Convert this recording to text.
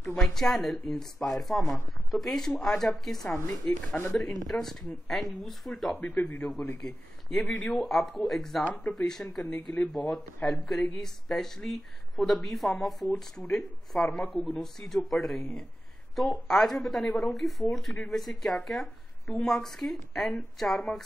To my channel Inspire Pharma. तो पेश हूँ आज आपके सामने एक another interesting and useful topic पे वीडियो को लेके। ये वीडियो आपको एग्जाम प्रिपरेशन करने के लिए बहुत हेल्प करेगी, specially for the B pharma fourth student pharmacognosy जो पढ़ रहे हैं। तो आज मैं बताने वाला हूँ कि फोर्थ यूनिट में से क्या क्या 2 मार्क्स के एंड 4 मार्क्स।